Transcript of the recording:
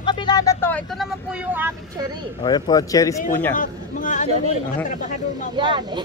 Kabila na to, ito naman po yung aking cherry. O, yan po, cherries po niya. Mga ano mo, mga trabahador mga Yan.